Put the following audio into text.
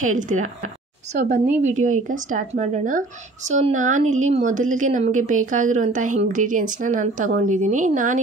ಹೇಳ್ತೀರಾ. ಸೊ ಬನ್ನಿ ವಿಡಿಯೋ ಈಗ ಸ್ಟಾರ್ಟ್ ಮಾಡೋಣ. ಸೊ ನಾನಿಲ್ಲಿ ಮೊದಲಿಗೆ ನಮಗೆ ಬೇಕಾಗಿರುವಂಥ ಇಂಗ್ರೀಡಿಯೆಂಟ್ಸ್ನ ನಾನು ತಗೊಂಡಿದ್ದೀನಿ.